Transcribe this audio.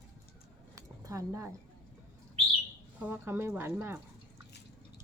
ทานได้ เพราะว่าเขาไม่หวานมาก